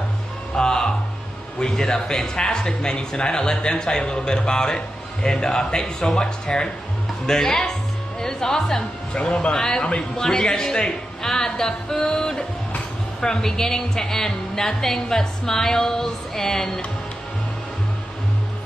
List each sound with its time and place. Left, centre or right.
0.6 s music: centre
1.6 s a woman's voice: centre
9.1 s speech: left
9.5 s a woman's voice: centre